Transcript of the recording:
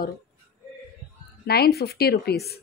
வரும். 950 rupees.